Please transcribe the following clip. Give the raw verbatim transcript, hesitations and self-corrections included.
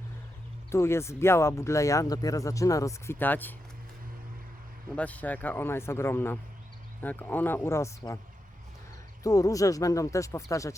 Tu jest biała budleja, dopiero zaczyna rozkwitać. Zobaczcie, jaka ona jest ogromna. Jak ona urosła. Tu róże już będą też powtarzać.